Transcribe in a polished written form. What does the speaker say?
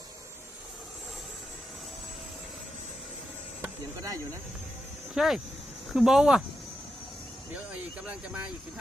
เสียงก็ได้อยู่นะ ใช่ คือเบาอ่ะ เดี๋ยวไอ้กำลังจะมาอีก 15